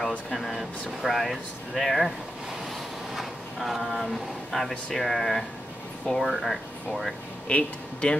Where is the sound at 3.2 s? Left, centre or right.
Centre.